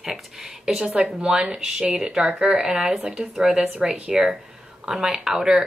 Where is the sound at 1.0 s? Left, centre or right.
Right.